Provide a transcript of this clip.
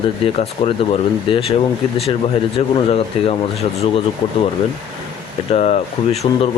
দিয়ে কাজ করাতে পারবেন। দেশ এবং কি দেশের বাইরে যে কোনো জায়গা থেকে আমাদের সাথে যোগাযোগ করতে পারবেন। এটা খুবই সুন্দর।